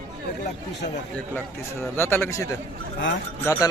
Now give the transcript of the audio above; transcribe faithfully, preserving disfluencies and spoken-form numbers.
एक लाख तीस हजार. एक लाख तीस हजार. दाताला कशी तर? हा. दाताला?